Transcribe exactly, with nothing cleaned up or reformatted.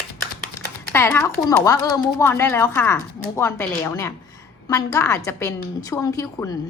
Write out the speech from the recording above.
แต่ถ้าคุณบอกว่าเออ move on ได้แล้วค่ะ move on ไปแล้วเนี่ย มันก็อาจจะเป็นช่วงที่คุณ